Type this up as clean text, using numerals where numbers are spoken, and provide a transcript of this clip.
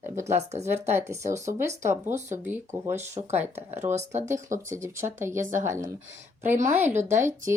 Будь ласка, звертайтеся особисто або собі когось шукайте. Розклади, хлопці, дівчата, є загальними. Приймаю людей.